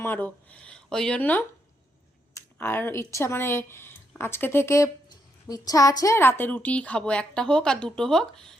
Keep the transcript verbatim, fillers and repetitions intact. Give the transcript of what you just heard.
আমারও। ওই জন্য আর ইচ্ছা মানে আজকে থেকে ইচ্ছা আছে রাতে রুটিই খাবো, একটা হোক আর দুটো হোক।